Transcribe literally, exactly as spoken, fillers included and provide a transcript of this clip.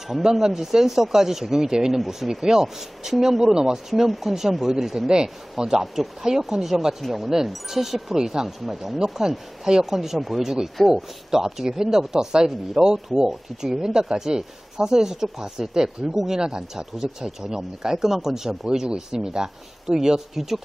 전방감지 센서까지 적용이 되어 있는 모습이고요. 측면부로 넘어와서 측면부 컨디션 보여드릴 텐데, 먼저 앞쪽 타이어 컨디션 같은 경우는 칠십 퍼센트 이상 정말 넉넉한 타이어 컨디션 보여주고 있고, 또 앞쪽에 휀다부터 사이드 미러, 도어, 뒤쪽에 휀다까지 사선에서 쭉 봤을 때 굴곡이나 단차, 도색 차이 전혀 없는 깔끔한 컨디션 보여주고 있습니다. 또 이어서 뒤쪽